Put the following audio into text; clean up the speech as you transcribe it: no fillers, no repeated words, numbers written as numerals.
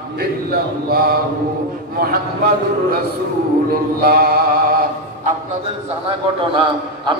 ইল্লাল্লাহু মুহাম্মাদুর রাসূলুল্লাহ। আপনাদের জানা ঘটনা, আমি।